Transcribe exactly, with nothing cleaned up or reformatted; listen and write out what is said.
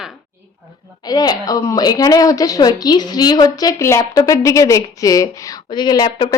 এখানে হচ্ছে কি শ্রী হচ্ছে ল্যাপটপের দিকে দেখছে, ওদিকে ল্যাপটপটা।